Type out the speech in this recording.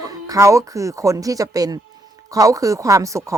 เขาคือคนที่จะเป็น เขาคือความสุขของ